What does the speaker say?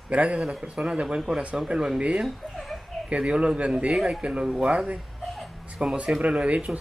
Gracias a las personas de buen corazón que lo envían. Que Dios los bendiga y que los guarde. Como siempre lo he dicho,